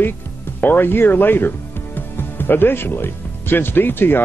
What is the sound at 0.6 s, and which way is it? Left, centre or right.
Speech, left.